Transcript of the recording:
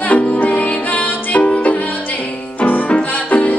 Day, bow, day, bow, day.